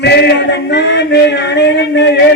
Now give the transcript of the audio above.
நானே நானே நன்னே.